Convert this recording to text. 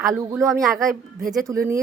আলুগুলো আমি আগে ভেজে তুলে নিয়ে।